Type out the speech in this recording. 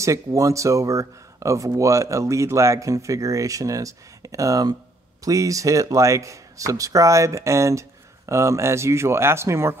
Basic once over of what a lead lag configuration is. Please hit like, subscribe, and as usual, ask me more.